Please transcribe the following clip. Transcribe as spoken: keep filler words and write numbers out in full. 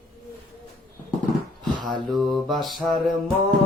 ভালোবাসার।